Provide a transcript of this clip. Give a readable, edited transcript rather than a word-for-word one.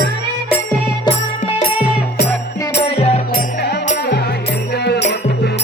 சக்தி பெயர் கொண்டவளா எங்கள் முத்து.